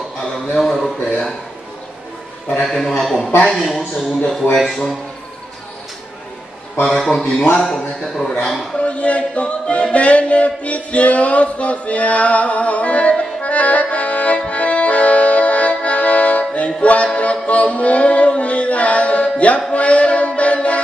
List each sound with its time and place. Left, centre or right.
0.6 s speech: centre
2.6 s a man's voice: centre
6.9 s a man's voice: centre
8.7 s a capella: left
13.4 s accordion: left
19.7 s music: left